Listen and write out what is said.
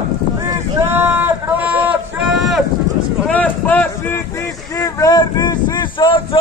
Τις αγροτιές! Θα σπάσει της κυβέρνησης ο.